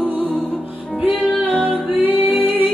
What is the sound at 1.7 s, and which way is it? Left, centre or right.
Music, right.